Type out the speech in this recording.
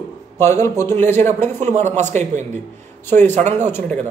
పగలు పొద్దున్న లేచేటప్పటికి full Musk అయిపోయింది. సో ఇది సడన్గా వచ్చినట్టే కదా.